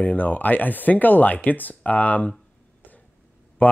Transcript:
You know, I think I like it, but